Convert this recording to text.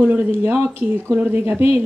Colore degli occhi, il colore dei capelli.